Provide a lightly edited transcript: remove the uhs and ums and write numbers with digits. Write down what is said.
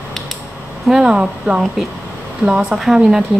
เมื่อเราลองปิดรอสัก 5 วินาที